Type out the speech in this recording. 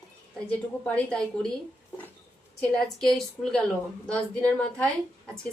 তাই যেটুকু পারি তাই করি। ছেলে আজকে স্কুল গেল 10 দিনের মাথায় আজকে।